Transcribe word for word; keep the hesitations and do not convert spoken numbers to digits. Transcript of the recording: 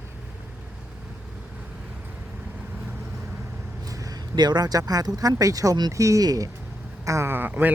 เดี๋ยวเราจะพาทุกท่านไปชมที่ อ่าเว